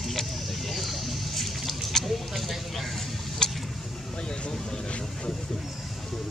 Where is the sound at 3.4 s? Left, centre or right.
Left.